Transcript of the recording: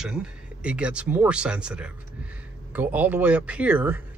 It gets more sensitive. Go all the way up here.